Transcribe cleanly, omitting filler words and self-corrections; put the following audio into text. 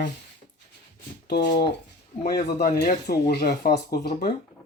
То моє завдання, я цю вже фаску зробив.